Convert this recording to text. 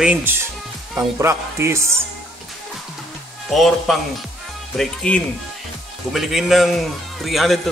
Range, pang practice or pang break-in. Bumili kayo ng 300 to